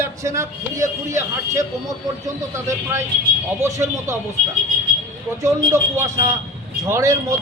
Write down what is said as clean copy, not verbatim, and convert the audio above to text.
যাচ্ছে না, খুঁড়িয়ে খুঁড়িয়ে হাঁটছে, কোমর পর্যন্ত তাদের প্রায় অবসের মতো অবস্থা। প্রচণ্ড কুয়াশা, ঝড়ের মধ্যে।